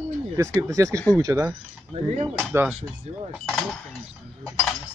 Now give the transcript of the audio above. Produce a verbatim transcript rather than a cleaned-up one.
Ти ски- ти скиш получше, да? Налево? Да. Что, издеваешься? Нет, конечно.